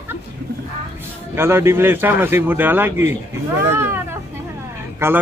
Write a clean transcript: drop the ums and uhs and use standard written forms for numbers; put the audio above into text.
Kalau di Malaysia masih muda lagi. Muda lagi. Kalau